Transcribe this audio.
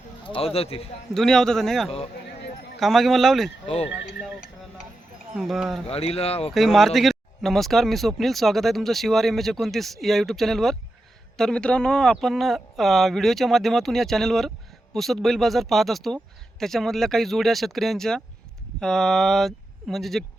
अवधाती. दोन्ही अवधात नाही का? हो. कामागिमाला लावले? हो. बरं. गाडीला. काही मारते गिर. नमस्कार, मी स्वप्नील. स्वागत आहे तुमचं शिवार MH 29 या यूट्यूब चॅनलवर. तर मित्रांनो, आपण व्हिडिओच्या माध्यमातून या चॅनलवर पुसद बैल बाजार पाहत असतो. त्याच्यामधल्या काही जोड्या शेतकऱ्यांच्या, म्हणजे जे.